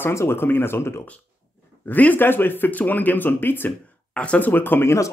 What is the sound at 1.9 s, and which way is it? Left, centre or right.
Speech, left.